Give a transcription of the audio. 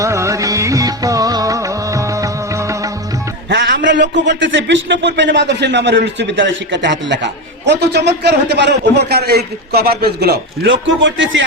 হ্যাঁ, আমরা লক্ষ্য করতেছি বিষ্ণুপুর বেণীমাধব সেন মেমোরিয়াল উচ্চ বিদ্যালয়ের শিক্ষার্থী হাতের লেখা কত চমৎকার হতে পারে উপকার এই কভার পেজ গুলো। লক্ষ্য করতেছি।